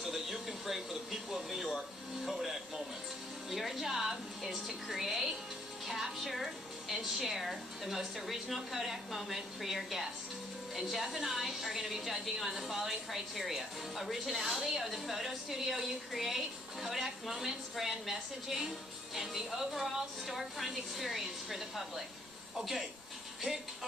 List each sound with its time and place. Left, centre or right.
0.0 s a sound: centre
3.4 s music: centre
5.9 s a woman's voice: centre
23.4 s a woman's voice: centre